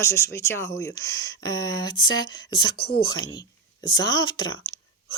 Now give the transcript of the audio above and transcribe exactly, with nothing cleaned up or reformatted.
Ж витягую. Е, це закохані. Завтра.